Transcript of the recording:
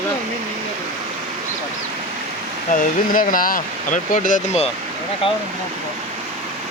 அது விழுந்துனேக்கண்ணா, அது மாதிரி போட்டு தான் திரும்ப. கவர்.